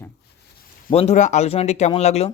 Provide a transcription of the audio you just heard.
বন্ধুরা, আলোচনাটি কেমন লাগলো?